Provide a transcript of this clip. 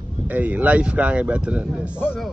Hey, life can't get better than this.